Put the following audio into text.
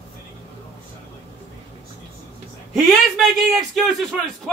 He is making excuses for his play.